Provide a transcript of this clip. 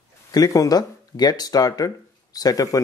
Click on the Get Started, set up a